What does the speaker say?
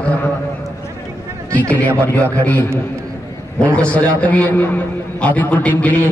की के लिए पर युवा खड़ी बॉल को सजाते हुए आदिपुर टीम के लिए।